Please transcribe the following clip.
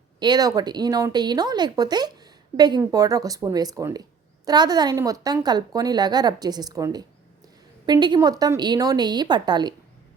ఏదో ఒకటి, ఈనో ఉంటే ఈనో, లేకపోతే బేకింగ్ పౌడర్ ఒక స్పూన్ వేసుకోండి. తర్వాత దానిని మొత్తం కలుపుకొని ఇలాగా రబ్ చేసేసుకోండి. పిండికి మొత్తం ఈనో నెయ్యి పట్టాలి.